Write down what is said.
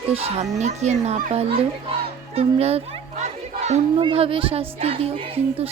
তো সামনে গিয়ে না পারলেও তোমরা অন্যভাবে শাস্তি দিও, কিন্তু।